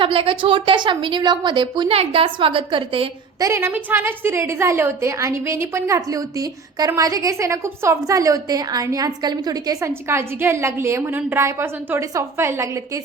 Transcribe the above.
आपल्या एका छोट्याशा मिनी व्लॉगमध्ये पुन्हा एकदा स्वागत करते. तर आहे ना, मी छान अशी रेडी झाले होते आणि वेणी पण घातली होती, कारण माझे केस आहे ना खूप सॉफ्ट झाले होते आणि आजकाल मी थोडी केसांची काळजी घ्यायला लागली आहे, म्हणून ड्रायपासून थोडे सॉफ्ट व्हायला लागलेत केस.